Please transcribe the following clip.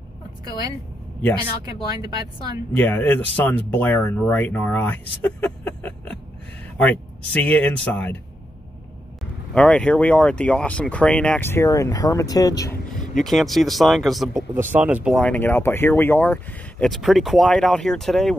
Let's go in. Yes. And not get blinded by the sun. Yeah, the sun's blaring right in our eyes. All right, see you inside. All right, here we are at the awesome Kraynak's here in Hermitage. You can't see the sign because the sun is blinding it out, but here we are. It's pretty quiet out here today.